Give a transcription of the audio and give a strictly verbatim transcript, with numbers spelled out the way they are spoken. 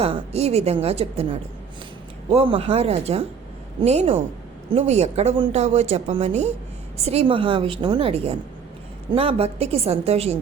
ఈ విధంగా చెప్తున్నాడు. ఓ మహారాజా, నేను నువ్వు ఎక్కడ ఉంటావో చెప్పమని శ్రీ మహావిష్ణువుని అడిగాను. నా భక్తికి సంతోషించి.